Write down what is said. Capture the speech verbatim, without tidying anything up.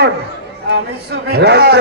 আমি সুবিধার।